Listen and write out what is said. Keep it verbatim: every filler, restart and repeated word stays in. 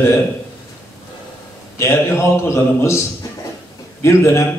Değerli halk ozanımız bir dönem.